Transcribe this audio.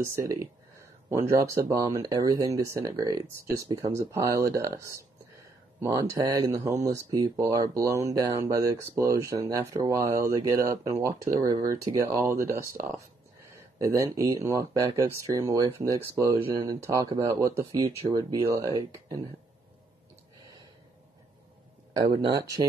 The city. One drops a bomb and everything disintegrates, just becomes a pile of dust. Montag and the homeless people are blown down by the explosion, and after a while they get up and walk to the river to get all the dust off. They then eat and walk back upstream away from the explosion and talk about what the future would be like, and I would not change.